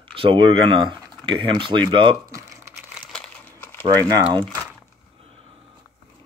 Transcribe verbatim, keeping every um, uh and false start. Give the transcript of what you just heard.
So we're gonna get him sleeved up right now.